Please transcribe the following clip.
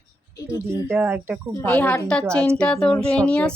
তো দিনটা একটা খুব ভালো দিন। এই হারটার তো আজকের চেনটা তোর দিনে সব। নিয়ে।